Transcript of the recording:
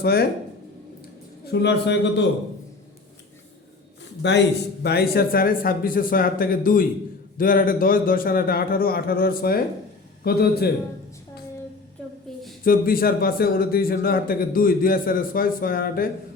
6, 16 আর 6 কত? 22। 22 আর 4-এ 26-এ 6, হাত থেকে 2, 2 আর 8-এ 10, 10 আর 8-এ 18, 18 আর 6-এ কত হচ্ছে? 24। 24 আর 5-এ 29-এর 9, হাত থেকে 2, 2 আর 4-এ 6, 6 আর 8-এ।